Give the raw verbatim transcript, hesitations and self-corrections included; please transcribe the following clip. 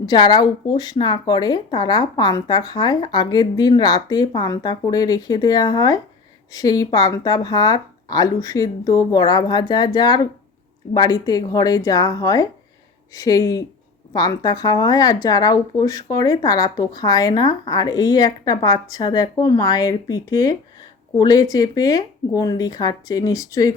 যারা উপোস না করে তারা পান্তা খায়। আগের দিন রাতে পান্তা করে রেখে দেওয়া হয়, সেই পান্তা ভাত, আলু সেদ্ধ, বড়া ভাজা, যার বাড়িতে ঘরে যা হয় সেই পান্তা খাওয়া হয়। আর যারা উপোস করে তারা তো খায় না। আর এই একটা বাচ্চা দেখো মায়ের পিঠে কোলে চেপে গন্ডি খাচ্ছে, নিশ্চয়ই।